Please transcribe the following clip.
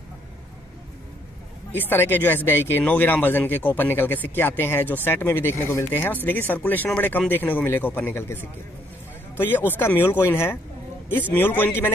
इस तरह के जो SBI के 9 ग्राम वजन के कॉपर निकल के सिक्के आते हैं, जो सेट में भी देखने को मिलते हैं, और लेकिन सर्कुलेशन में बड़े कम देखने को मिले कॉपर निकल के सिक्के। तो ये उसका म्यूल कॉइन है। इस म्यूल कॉइन की मैंने